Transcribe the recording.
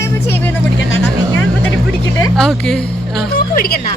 ചെവിയൊന്നും പിടിക്കണ്ട, ഞാൻ ഇപ്പൊ തന്നെ പിടിക്കണ്ടേ. ഓക്കെ. മൂക്ക് പിടിക്കണ്ട.